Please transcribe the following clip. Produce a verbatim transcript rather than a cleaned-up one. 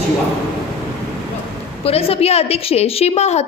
ಶಿವ. ಪುರಸಭೆಯ ಅಧ್ಯಕ್ಷೆ ಶೀಮಾ.